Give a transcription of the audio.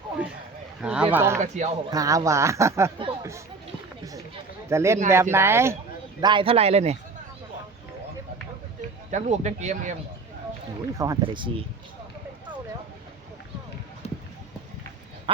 หาว่า กองกระเชียวผม หาว่า จะเล่นแบบไหน ได้เท่าไหร่เลยเนี่ย จักลูกจักเกมเอ็ม โอ้ยเขาหันแต่ได้สี่